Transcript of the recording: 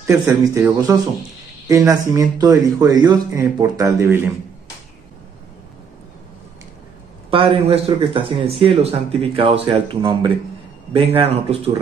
Tercer misterio gozoso, el nacimiento del Hijo de Dios en el portal de Belén. Padre nuestro que estás en el cielo, santificado sea tu nombre. Venga a nosotros tu